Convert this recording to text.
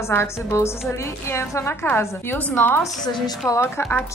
Casacos e bolsas ali e entra na casa. E os nossos a gente coloca aqui.